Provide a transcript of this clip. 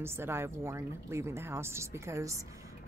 That I've worn leaving the house just because